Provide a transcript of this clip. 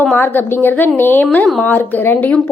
Mark அப்படிங்கிறது name mark ரெண்டையும்.